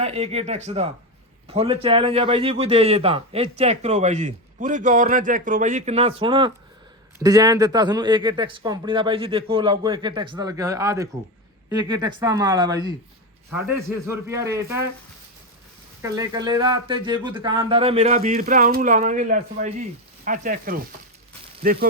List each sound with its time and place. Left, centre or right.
0.0 s a man's voice: right
14.1 s a man's voice: centre
16.0 s a man's voice: centre; by 21.8 s right